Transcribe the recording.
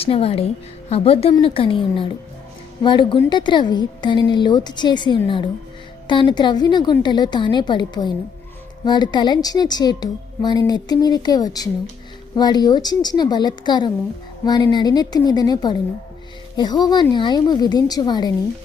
వాడే అబద్ధమును కనియున్నాడు. వాడు గుంట త్రవ్వి దానిని లోతు చేసి ఉన్నాడు. తాను త్రవ్విన గుంటలో తానే పడిపోయెను. వాడు తలంచిన చేటు వాని నెత్తి మీదకే వచ్చును. వాడు యోచించిన బలత్కారము వాని నడినెత్తి మీదనే పడును. యెహోవా న్యాయము విధించువాడని.